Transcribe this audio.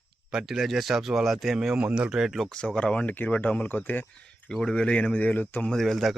Fertiliser shops వాళ్ళు అయితే మేము మందుల రేట్లు ఒక రౌండ్కి 20 డ్రమ్ములకి వస్తే 7,000, 8,000, 9,000 దాకా.